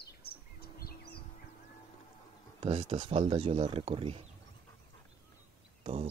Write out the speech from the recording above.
Todas estas faldas yo las recorrí. Todo.